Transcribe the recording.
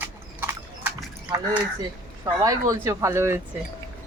ভালো হয়েছে, সবাই বলছে ভালো হয়েছে।